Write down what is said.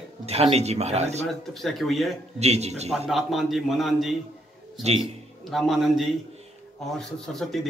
ध्यानी जी महाराज। तपस्या की हुई है। जी जी जी। बाद में आत्मानंद जी, मोनानंद जी, जी, रामानंद जी और सरस्वती।